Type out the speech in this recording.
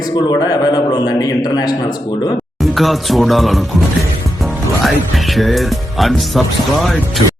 School కూడా available ఉందండి, international school. ఇంకా చూడాలనుకుంటే like, share and subscribe to.